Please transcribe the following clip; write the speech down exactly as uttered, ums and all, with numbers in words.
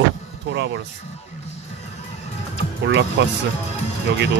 돌아와 버렸어. 볼라쿠아스 여기도.